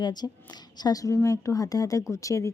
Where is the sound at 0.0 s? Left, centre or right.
Left.